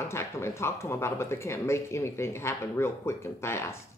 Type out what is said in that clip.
Contact them and talk to them about it, but they can't make anything happen real quick and fast.